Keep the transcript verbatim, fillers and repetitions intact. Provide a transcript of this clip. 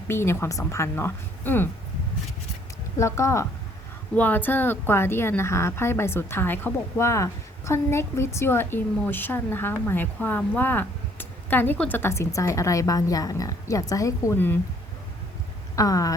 ปี้ในความสัมพันธ์เนาะ อืม แล้วก็ Water Guardian นะคะไพ่ใบสุดท้ายเขาบอกว่า connect with your emotion นะคะ หมายความว่าการที่คุณจะตัดสินใจอะไรบางอย่างอะอยากจะให้คุณ อ่า